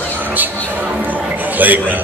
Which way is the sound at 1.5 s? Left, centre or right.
Right.